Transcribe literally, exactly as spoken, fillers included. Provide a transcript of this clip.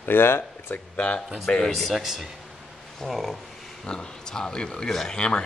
Look at that. It's like that big. That's Very sexy. Oh. Oh, it's hot. Look at that. Look at that hammer.